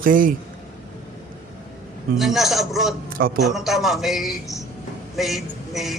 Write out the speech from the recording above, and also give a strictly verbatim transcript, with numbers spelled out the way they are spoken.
Okay. Mhm. Nang nasa abroad. Opo. Tama-tama, may may may.